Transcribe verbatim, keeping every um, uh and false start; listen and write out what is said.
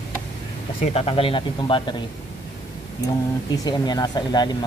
Kasi tatanggalin natin itong battery. Yung T C M niya nasa ilalim.